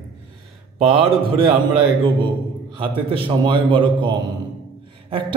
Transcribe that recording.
পাড় ধরে আমরা এগোবো, হাতেতে সময় বড় কম। একটা।